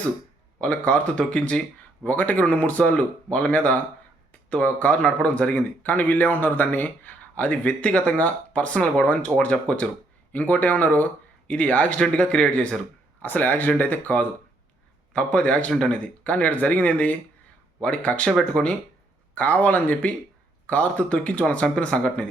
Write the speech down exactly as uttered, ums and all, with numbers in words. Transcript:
వాళ్ళ కారుతో తొక్కించి ఒకటికి రెండు మూడు సార్లు వాళ్ళ మీద తో- కారు నడపడం జరిగింది. కానీ వీళ్ళు ఏమంటున్నారు, దాన్ని అది వ్యక్తిగతంగా పర్సనల్ గొడవ అని ఒకటి చెప్పుకొచ్చారు. ఇంకోటి ఏమన్నారు, ఇది యాక్సిడెంట్గా క్రియేట్ చేశారు. అసలు యాక్సిడెంట్ అయితే కాదు, తప్పు అది యాక్సిడెంట్ అనేది. కానీ ఇక్కడ జరిగింది ఏంది, వాడి కక్ష పెట్టుకొని కావాలని చెప్పి కారుతో తొక్కించి వాళ్ళని చంపిన సంఘటన ఇది.